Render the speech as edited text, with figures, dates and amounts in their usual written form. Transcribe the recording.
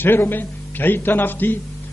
Ξέρουμε ποια ήταν αυτή.